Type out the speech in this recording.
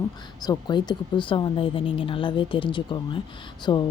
So குவைத்துக்கு புதுசாக வந்தால் இதை நீங்கள் நல்லாவே தெரிஞ்சுக்கோங்க. ஸோ.